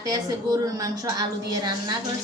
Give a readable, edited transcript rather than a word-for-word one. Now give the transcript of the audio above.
আছে গরুর মাংস আলু দিয়ে রান্না করছি।